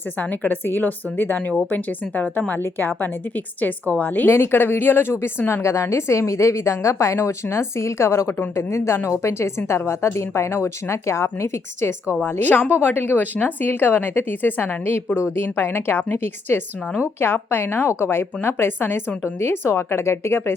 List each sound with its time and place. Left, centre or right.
0.2 s a woman's voice: left